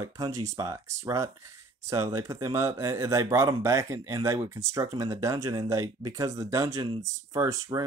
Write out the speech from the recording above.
Punji spikes, right? So they put them up, and they brought them back, and they would construct them in the dungeon. And they, because the dungeon's first room